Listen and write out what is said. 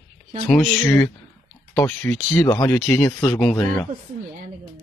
从须到须基本上就接近40公分是。 4年那个。